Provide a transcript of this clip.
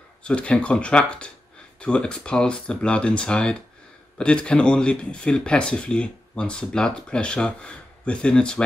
So it can contract to expulse the blood inside, but it can only fill passively once the blood pressure within its